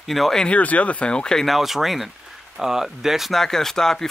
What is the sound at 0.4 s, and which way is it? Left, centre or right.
Speech, left.